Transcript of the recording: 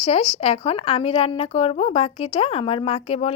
শেষ, এখন আমি রান্না করব বাকিটা। আমার মাকে বলে।